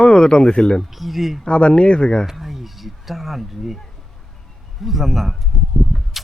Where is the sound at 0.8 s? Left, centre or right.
Centre.